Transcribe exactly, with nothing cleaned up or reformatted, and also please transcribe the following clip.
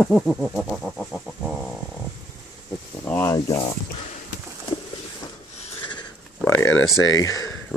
Look what I got. My N S A.